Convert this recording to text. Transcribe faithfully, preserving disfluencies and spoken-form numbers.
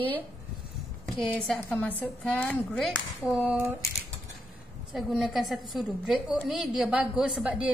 Okey, saya akan masukkan grape oat. Saya gunakan satu sudu. Grape oat ni dia bagus sebab dia